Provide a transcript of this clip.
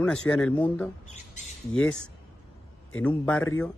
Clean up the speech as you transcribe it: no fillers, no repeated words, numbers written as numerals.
Una ciudad en el mundo y es en un barrio.